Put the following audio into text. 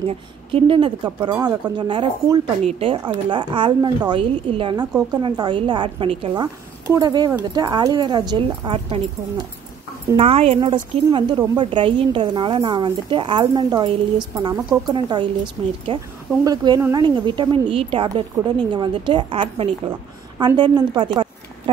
கிண்டினதுக்கப்புறம் அதை கொஞ்சம் நேரம் கூல் பண்ணிவிட்டு அதில் ஆல்மண்ட் ஆயில் இல்லைன்னா coconut oil add பண்ணிக்கலாம். கூடவே வந்துட்டு aloe vera gel add பண்ணிக்கோங்க. நான் என்னோடய ஸ்கின் வந்து ரொம்ப ட்ரைன்றதுனால நான் வந்துட்டு almond oil use பண்ணாமல் coconut oil use பண்ணியிருக்கேன். உங்களுக்கு வேணும்னா நீங்கள் vitamin E tablet கூட நீங்கள் வந்துட்டு ஆட் பண்ணிக்கலாம். அண்ட் then வந்து பார்த்தீங்கன்னா.